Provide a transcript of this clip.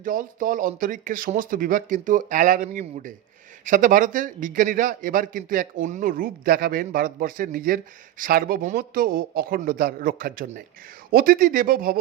জল, স্থল, অন্তরিক্ষের সমস্ত বিভাগ কিন্তু অ্যালার্মিং মুডে। সাথে ভারতের বিজ্ঞানীরা এবার কিন্তু এক অন্য রূপ দেখাবেন ভারতবর্ষের নিজের সার্বভৌমত্ব ও অখণ্ডতার রক্ষার জন্যে। অতিথি দেবো ভব।